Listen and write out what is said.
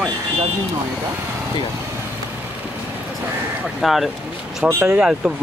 দার্জিলিং নয় এটা, ঠিক আছে। আর শহরটা যদি আরেকটু।